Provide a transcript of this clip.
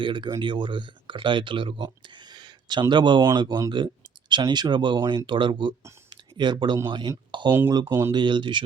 எடுக்க வேண்டிய ஒரு கட்டாயத்தில் இருக்கும். சந்திர பகவானுக்கு வந்து சனீஸ்வர பகவானின் தொடர்பு ஏற்படுமாயின் அவங்களுக்கும் வந்து ஹெல்த் இஷ்யூ.